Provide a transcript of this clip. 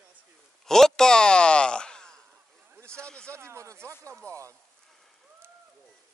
Hoppa! Wo is dat? Zat iemand een zaklamp aan?